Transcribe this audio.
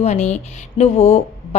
అని నువ్వు.